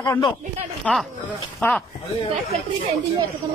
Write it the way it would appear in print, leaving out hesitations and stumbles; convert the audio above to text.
കണ്ടോ? ആ ആ. Secretary pending വെച്ചേക്കണ.